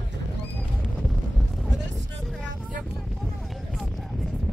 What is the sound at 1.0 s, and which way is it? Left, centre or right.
Wind noise, centre.